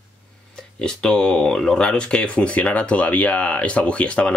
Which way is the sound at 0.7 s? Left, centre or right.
Centre.